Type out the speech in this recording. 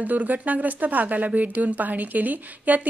दुर्घटनाग्रस्त भागाला भेट देऊन पाहणी केली. या.